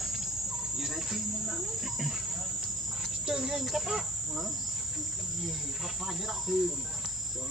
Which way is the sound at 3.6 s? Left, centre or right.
Centre.